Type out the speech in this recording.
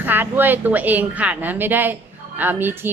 ค้าด้วยตัวเองค่ะนะไม่ได้มีที